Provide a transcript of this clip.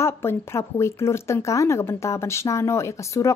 8.81 klur tyngka na ka bynta ban shna noh ïa ka surok.